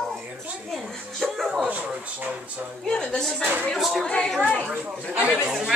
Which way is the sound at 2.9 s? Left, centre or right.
Centre.